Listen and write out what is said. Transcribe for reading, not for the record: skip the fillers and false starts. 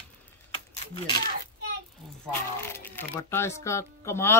ये वाह, दुपट्टा इसका कमाल।